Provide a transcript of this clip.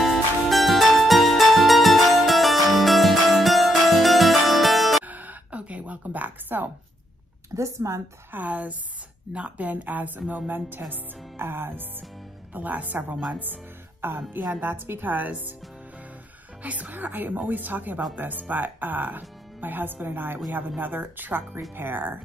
Okay, welcome back. So this month has not been as momentous as the last several months. And that's because I swear I am always talking about this, but my husband and I, we have another truck repair.